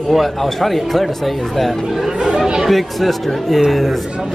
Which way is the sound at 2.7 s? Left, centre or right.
Centre.